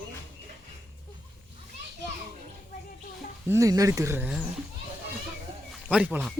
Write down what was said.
இன்னும் என்னடி திருற? வாடி போகலாம்.